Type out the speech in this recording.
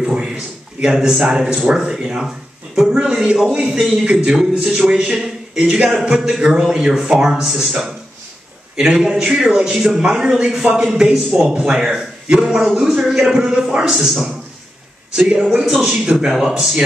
4 years. You got to decide if it's worth it, you know? But really, the only thing you can do in this situation is you got to put the girl in your farm system. You know, you got to treat her like she's a minor league fucking baseball player. You don't want to lose her, you got to put her in the farm system. So you got to wait till she develops, you